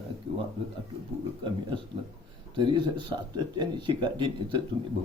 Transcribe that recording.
किंवा आपलं पूर्ण कमी असलं तरी जर सातत्याने चिकाटीने जर तुम्ही.